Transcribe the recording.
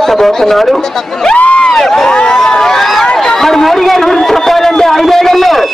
మరి మోడీ గారి గురించి చెప్పాలంటే 5 ఏళ్లలో.